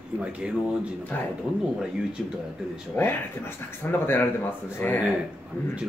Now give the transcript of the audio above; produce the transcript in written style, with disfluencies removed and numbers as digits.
今芸能人の方もどんどんほら YouTube とかやってるでしょ。やられてます。たくさんの方やられてますね。それね、うち